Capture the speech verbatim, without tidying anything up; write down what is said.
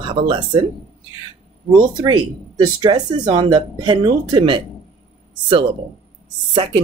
Have a lesson. Rule three, the stress is on the penultimate syllable, second.